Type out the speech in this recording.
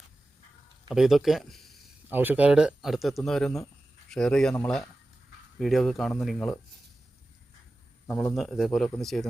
അപ്പോൾ ഇതൊക്കെ ആവശ്യക്കാരുടെ അടുത്തെത്തുന്നവരൊന്ന് ഷെയർ ചെയ്യുക. നമ്മളെ വീഡിയോ ഒക്കെ കാണുന്ന നിങ്ങൾ നമ്മളൊന്ന് ഇതേപോലെയൊക്കെ ഒന്ന് ചെയ്ത്.